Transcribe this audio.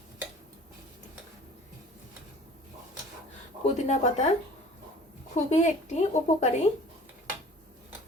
পুদিনা পাতা খুবই একটি উপকারী।